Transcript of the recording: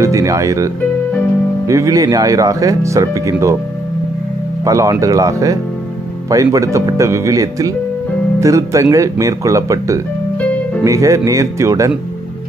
இறுதி ஞாயிறு விவிலிய ஞாயிறாக சிறப்பிக்கின்றோம். பல ஆண்டுகளாக பயன்படுத்தப்பட்ட விவிலியத்தில் திருத்தங்கள் மேற்கொள்ளப்பட்டு மிக நேர்த்தியுடன்